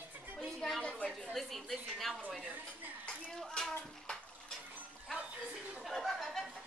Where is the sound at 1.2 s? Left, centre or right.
Centre.